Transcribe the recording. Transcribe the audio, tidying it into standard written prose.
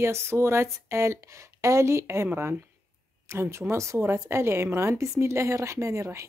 هي سورة آل عمران. هانتوما سورة آل عمران. بسم الله الرحمن الرحيم.